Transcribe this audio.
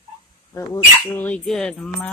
It looks really good.